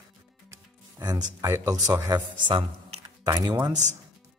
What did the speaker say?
And I also have some tiny ones.